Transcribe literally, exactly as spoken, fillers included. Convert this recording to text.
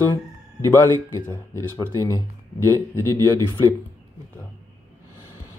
Dibalik gitu. Jadi seperti ini. Dia jadi dia di flip gitu.